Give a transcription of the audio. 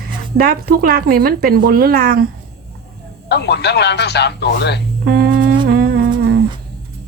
ดับทุกลักนี่มันเป็นบนหรือล่าง ทั้งบนทั้งล่างทั้งสามตัวเลย อืมอืมอืมอืม